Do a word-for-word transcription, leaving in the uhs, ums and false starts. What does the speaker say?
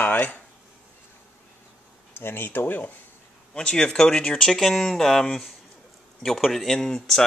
High and heat the oil. Once you have coated your chicken, um, you'll put it inside.